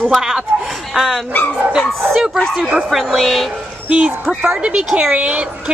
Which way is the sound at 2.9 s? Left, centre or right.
Centre.